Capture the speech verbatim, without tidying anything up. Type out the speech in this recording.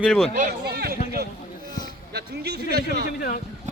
일 분. 야, 등지고 수비하지 마.